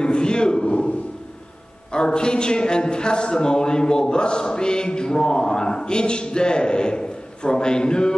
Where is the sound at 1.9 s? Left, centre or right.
Left.